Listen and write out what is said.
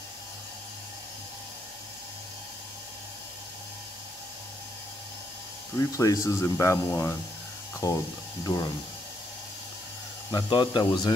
Three places in Babylon called Duram. And I thought that was